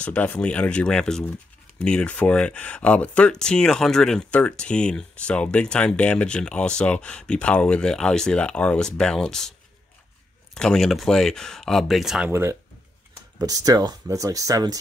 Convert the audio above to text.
So definitely energy ramp is needed for it. But 1313, so big time damage and also be power with it. Obviously that Aurelus balance coming into play big time with it. But still, that's like